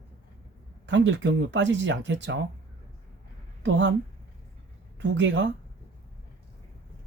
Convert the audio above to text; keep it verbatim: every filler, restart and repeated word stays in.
당길 경우 빠지지 않겠죠. 또한 두 개가.